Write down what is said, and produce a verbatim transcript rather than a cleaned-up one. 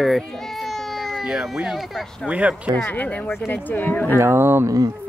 Yeah, we we have kids. And then we're gonna do um, Yummy.